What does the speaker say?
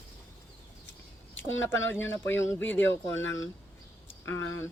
Kung napanood nyo na po yung video ko ng